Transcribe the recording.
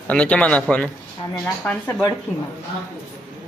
અને કેમાં નાખવાનું? અને નાખવાનું છે બરફીમાં.